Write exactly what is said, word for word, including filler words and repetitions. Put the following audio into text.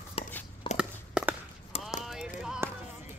Oh, you got him.